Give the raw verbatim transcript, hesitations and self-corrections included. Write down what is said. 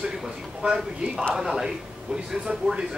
सकेपछि तपाईँहरूको यही भावनालाई भोलि सेन्सर बोर्डले चाहिँ।